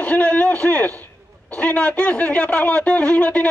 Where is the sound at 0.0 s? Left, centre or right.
Left.